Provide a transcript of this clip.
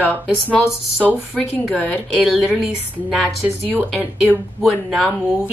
It smells so freaking good. It literally snatches you and it would not move.